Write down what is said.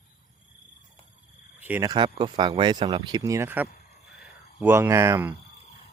โอเคนะครับ ก็ฝากไว้สำหรับคลิปนี้นะครับ วัวงาม